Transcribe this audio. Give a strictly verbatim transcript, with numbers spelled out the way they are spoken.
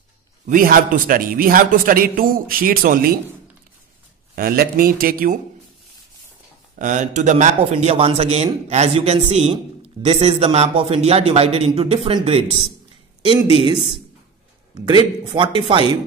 We have to study. We have to study two sheets only. Uh, let me take you uh, to the map of India once again. As you can see, this is the map of India divided into different grids. In this grid forty-five.